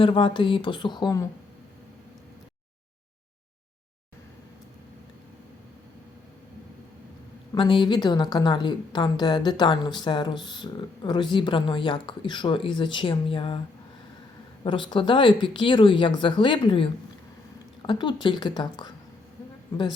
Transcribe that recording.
Рвати її по сухому. У мене є відео на каналі, там, де детально все розібрано, як і що, і за чим я розкладаю, пікірую, як заглиблюю. А тут тільки так, без